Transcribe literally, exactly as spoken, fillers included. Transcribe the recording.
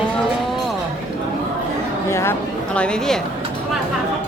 เนี่ยครับ อร่อยไหมพี่ อร่อยค่ะ.